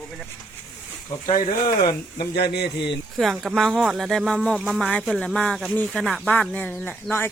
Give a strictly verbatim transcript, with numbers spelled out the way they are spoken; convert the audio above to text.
ขอบใจเด้อน้ำใจเมียที่ เครื่องก็มาฮอดแล้วได้มามอบมาไม้เพิ่นแล้วมาก็มีคณะบ้านเนี่ยนี่แหละเนาะไอ้